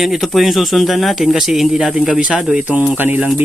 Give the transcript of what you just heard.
Ito po yung susundan natin kasi hindi natin kabisado itong kanilang.